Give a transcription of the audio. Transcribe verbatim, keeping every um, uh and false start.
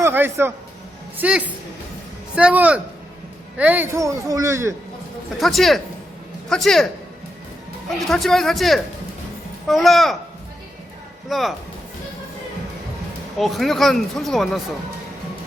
가 있어. 육, 칠, 팔. 손, 손 올려야지. 터치! 터치! 형주 터치 많이 터치! 아, 올라와! 올라와. 어, 강력한 선수가 만났어.